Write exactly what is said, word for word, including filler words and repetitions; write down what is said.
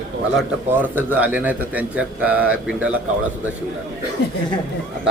मला वाटतं पवार साहेब जर आले नाही तर त्यांच्या का- पिंडाला कावळा सुद्धा शिवणार नाही. आता.